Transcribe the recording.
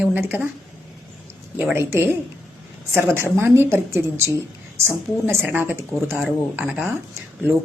ఉన్నది కదా. ఎవడైతే సర్వధర్మాన్ని పరిత్యజించి సంపూర్ణ శరణాగతి కోరుతారో, అనగా.